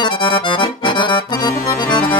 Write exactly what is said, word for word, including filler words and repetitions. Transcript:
(no speech)